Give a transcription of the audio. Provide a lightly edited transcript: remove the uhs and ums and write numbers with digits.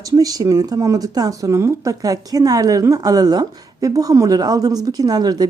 Açma işlemini tamamladıktan sonra mutlaka kenarlarını alalım ve bu hamurları aldığımız bu kenarları da